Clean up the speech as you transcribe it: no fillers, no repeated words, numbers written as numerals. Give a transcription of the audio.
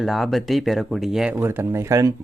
லாபத்தை பெறக்கூடிய ஒரு தன்மைகள்.